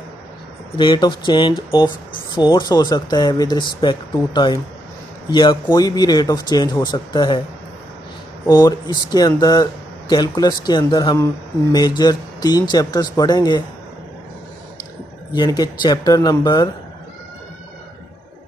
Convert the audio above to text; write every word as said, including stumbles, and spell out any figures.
Rate of change of force हो सकता है with respect to time, या कोई भी rate of change हो सकता है। और इसके अंदर कैलकुलस के अंदर हम मेजर तीन चैप्टर्स पढ़ेंगे, यानी कि चैप्टर नंबर।